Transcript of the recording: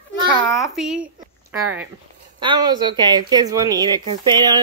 Coffee. All right. That one was okay. Kids wouldn't eat it because they don't.